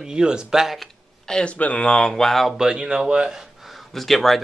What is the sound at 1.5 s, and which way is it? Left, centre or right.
Speech, left.